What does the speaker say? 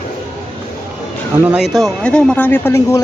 Ano na ito? Ito, marami palang gulay.